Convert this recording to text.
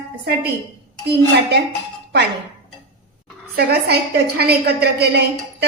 साठी 3 वाट्या पाणी. सगळं साहित्य छान एकत्र केलंय.